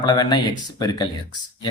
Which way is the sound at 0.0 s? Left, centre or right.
Centre.